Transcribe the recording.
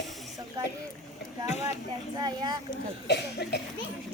सकाळी गावात त्यांचा या.